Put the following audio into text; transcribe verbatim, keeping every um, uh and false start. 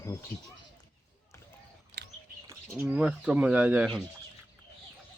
મસ્ત મજા આવી જાય.